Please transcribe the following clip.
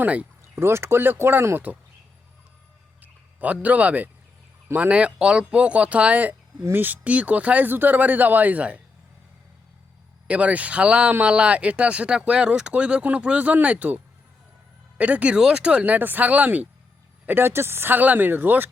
নাই, রোস্ট করলে কোড়ার মতো ভদ্রভাবে, মানে অল্প কথায় মিষ্টি কথায় জুতার বাড়ি দেওয়াই যায়। এবারে শালা মালা এটা সেটা কয়া রোস্ট করিবার কোনো প্রয়োজন নাই তো। এটা কি রোস্ট হল না এটা ছাগলামি? এটা হচ্ছে ছাগলামি রোস্ট।